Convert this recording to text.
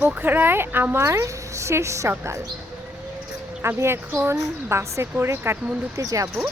পোখরায় আমার শেষ সকাল। আমি এখন বাসে করে কাঠমান্ডুতে যাব।